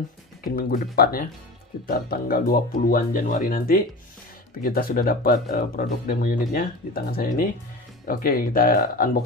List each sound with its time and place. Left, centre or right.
0.4 s speech: left